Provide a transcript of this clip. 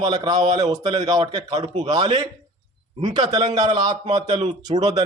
వాళ్ళకి రావాలి, వస్తలేదు కాబట్టి కడుపు గాలి ఇంకా తెలంగాణలో ఆత్మహత్యలు చూడొద్దని.